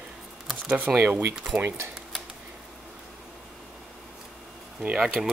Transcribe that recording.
It's definitely a weak point. Yeah, I can move.